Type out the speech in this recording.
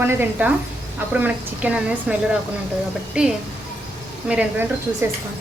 తింటా, అప్పుడు మనకి చికెన్ అనేది స్మెల్ రాకుండా ఉంటుంది. కాబట్టి మీరు ఎంత తింటారో చూసేసుకోండి.